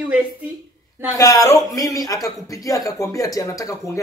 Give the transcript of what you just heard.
West. Na Karo mimi akakupigia akakwambia ati anataka kuongea.